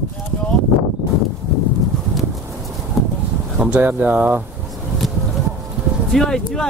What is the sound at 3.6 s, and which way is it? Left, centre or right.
Speech, right.